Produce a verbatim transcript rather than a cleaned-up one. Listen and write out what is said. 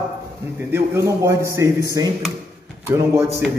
Entendeu? Eu não gosto de servir sempre. Eu não gosto de servir.